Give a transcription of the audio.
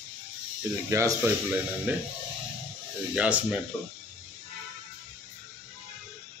ఇది gas pipe line అండి. ఇది గ్యాస్ మీటర్.